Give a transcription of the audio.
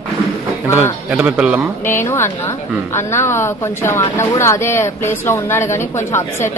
ఎంతమంది పిల్లలమ్మా? నేను అన్న కొంచెం అన్న కూడా అదే ప్లేస్ లో ఉన్నాడు కానీ కొంచెం అప్సెట్.